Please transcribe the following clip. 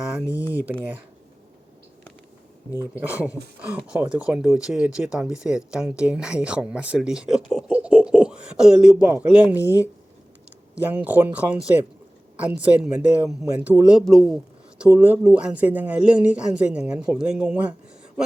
นี่เป็นไง นี่เป็นโอ้โหทุกคนดูชื่อตอนพิเศษกางเกงในของมัตสึริ เออลืมบอกเรื่องนี้ ยังคนคอนเซปต์อันเซนเหมือนเดิมเหมือน To Love Ru To Love Ru อันเซนยังไง เรื่องนี้ก็อันเซนอย่างนั้น ผมเลยงงว่า